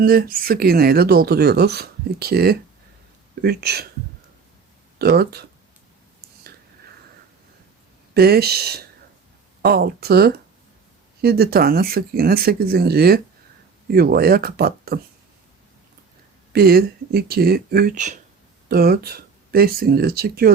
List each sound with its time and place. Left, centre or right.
0.0 s speech: right
4.9 s speech: right
8.1 s speech: right
16.5 s speech: right